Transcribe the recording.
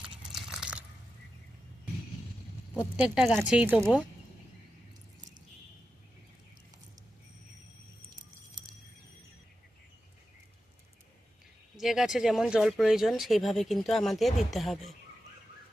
প্রত্যেকটা গাছেই দেবো। যে গাছে যেমন জল প্রয়োজন সেইভাবে কিন্তু আমাদের দিতে হবে।